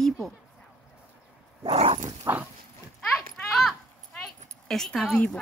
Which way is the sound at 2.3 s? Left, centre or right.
Right.